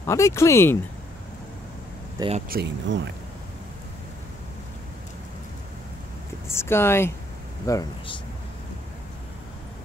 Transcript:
Are they clean? They are clean, alright. Get the sky. Very nice.